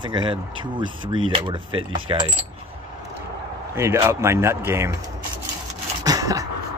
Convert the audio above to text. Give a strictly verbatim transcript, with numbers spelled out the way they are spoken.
Think I had two or three that would have fit these guys. I need to up my nut game.